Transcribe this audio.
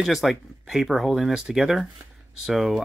Just like paper holding this together. So